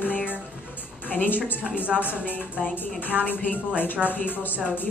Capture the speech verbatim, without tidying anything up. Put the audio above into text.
There. And insurance companies also need banking, accounting people, H R people, so you